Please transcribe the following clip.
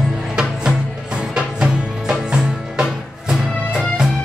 (no speech)